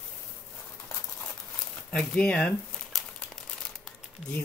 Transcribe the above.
Again, the